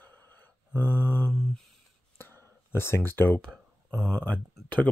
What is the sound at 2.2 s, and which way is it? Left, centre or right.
Clicking, left.